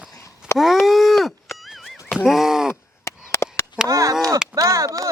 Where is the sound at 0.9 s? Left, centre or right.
Centre.